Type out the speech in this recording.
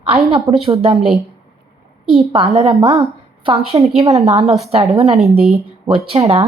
అయినప్పుడు చూద్దాంలే. ఈ పార్లరమ్మ ఫంక్షన్కి వాళ్ళ నాన్న వస్తాడు అని అనింది. వచ్చాడా?